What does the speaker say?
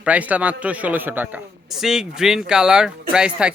প্রাইসটা মাত্র 1600 টাকা। Sea green colour, price থাকছে।